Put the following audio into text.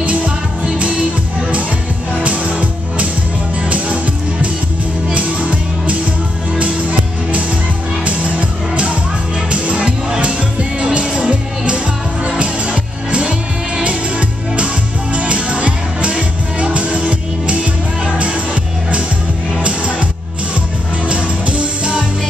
You ought to be choosing. You keep choosing when you ought not. You keep saying where you ought to be changing. Now that's right, right, changing right. Rules are made.